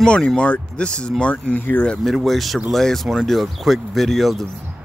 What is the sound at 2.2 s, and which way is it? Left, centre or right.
Speech, centre.